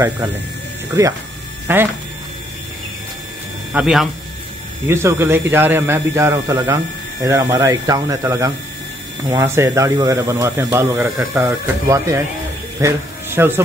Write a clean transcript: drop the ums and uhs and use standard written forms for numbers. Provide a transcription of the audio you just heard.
कर लें, शुक्रिया। है अभी हम यूसुफ को लेके जा रहे हैं, मैं भी जा रहा हूँ तलागंग। इधर हमारा एक टाउन है तलागंग, वहाँ से दाढ़ी वगैरह बनवाते हैं, बाल वगैरह कटवाते हैं। फिर।